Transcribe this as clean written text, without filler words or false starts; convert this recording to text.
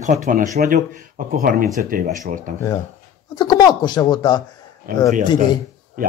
60-as vagyok, akkor 35 éves voltam. Ja. Hát akkor már akkor se voltál tini. Ja.